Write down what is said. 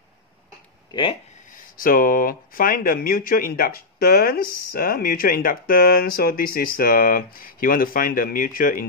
Okay, so find the mutual inductance. Mutual inductance. So this is you want to find the mutual